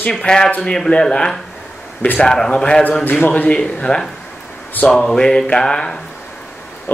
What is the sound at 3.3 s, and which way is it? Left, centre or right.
Speech, left.